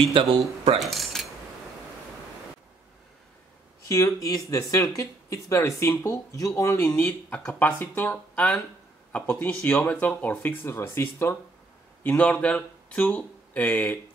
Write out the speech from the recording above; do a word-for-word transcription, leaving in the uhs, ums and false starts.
Beatable price. Here is the circuit. It's very simple. You only need a capacitor and a potentiometer or fixed resistor in order to uh,